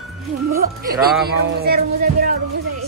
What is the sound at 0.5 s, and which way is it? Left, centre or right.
Speech, right.